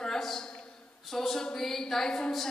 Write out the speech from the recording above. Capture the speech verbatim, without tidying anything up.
For us, so should we die from.